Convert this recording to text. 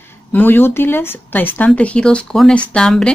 Muy útiles, están tejidos con estambre.